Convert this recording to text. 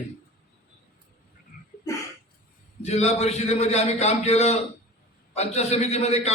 जिल्हा परिषदेमध्ये आम्ही काम केलं, पंचायत समितीमध्ये काम.